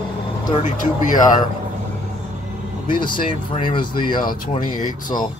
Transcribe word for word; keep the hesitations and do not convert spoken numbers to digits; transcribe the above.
thirty-two B R. It'll be the same frame as the uh, twenty-eight, so.